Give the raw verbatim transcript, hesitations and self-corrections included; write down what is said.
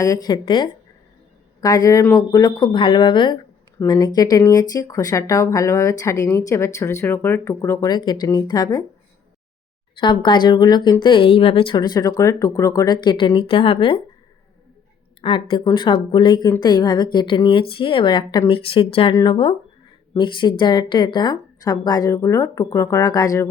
লাগে খেতে। গাজরের মুখগুলো খুব ভালোভাবে মানে কেটে নিয়েছি, খোসাটাও ভালোভাবে ছাড়িয়ে নিয়েছি। এবার ছোটো ছোটো করে টুকরো করে কেটে নিতে হবে। সব গাজরগুলো কিন্তু এইভাবে ছোট ছোট করে টুকরো করে কেটে নিতে হবে। আর দেখুন সবগুলোই কিন্তু এইভাবে কেটে নিয়েছি। এবার একটা মিক্সির জার নেবো। মিক্সির জারেতে এটা সব গাজরগুলো টুকরো করা গাজর।